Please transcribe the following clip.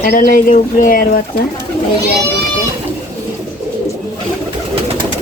এটা হলো এই যে উপরে এর বাচ্চা, এই যে।